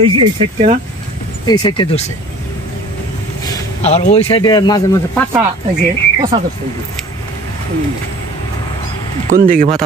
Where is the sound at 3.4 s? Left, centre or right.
Centre.